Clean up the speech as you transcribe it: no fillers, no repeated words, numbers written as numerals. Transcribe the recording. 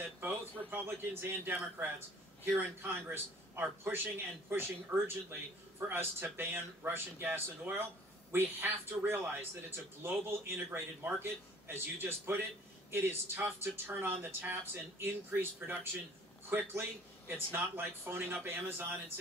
That both Republicans and Democrats here in Congress are pushing and pushing urgently for us to ban Russian gas and oil. We have to realize that it's a global integrated market, as you just put it. It is tough to turn on the taps and increase production quickly. It's not like phoning up Amazon and saying,